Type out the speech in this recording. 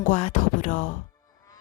과 더불어.